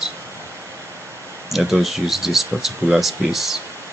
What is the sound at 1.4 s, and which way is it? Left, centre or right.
Speech, centre.